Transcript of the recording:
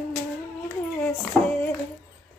से।